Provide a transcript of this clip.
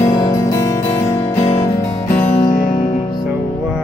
สิ้นสว